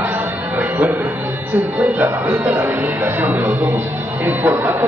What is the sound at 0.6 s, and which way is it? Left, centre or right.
Speech, right.